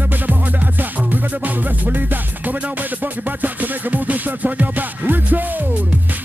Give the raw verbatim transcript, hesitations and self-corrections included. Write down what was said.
The rhythm under attack. We got the vibe, best believe that. Coming down with the funky bad track to make a move to search on your back. Richard.